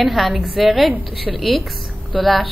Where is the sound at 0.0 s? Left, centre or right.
Centre.